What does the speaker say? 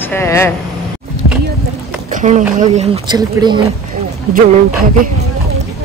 है। खाना खा के हम चल पड़े हैं झोले उठा के।